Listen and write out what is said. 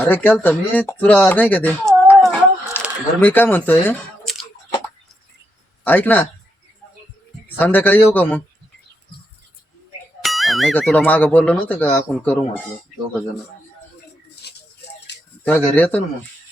अरे केलता मी तुला नाही का ते. बरं मी काय म्हणतोय, ऐक ना, संध्याकाळी येऊ का मग? नाही का तुला मागं बोललो नव्हतं का आपण करू म्हटलं दोघं जण, त्या घरी येतो ना मग.